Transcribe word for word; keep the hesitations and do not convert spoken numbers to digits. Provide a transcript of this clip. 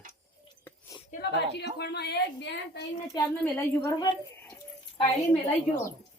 કેટલા બાકી રહ્યો ખોણમાં? એક, બે, ત્રણ ને ચાર ને મેલાઈ ગયું, બરોબર? કાયલી મેલાઈ ગયો.